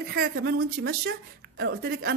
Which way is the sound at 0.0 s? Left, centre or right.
Right.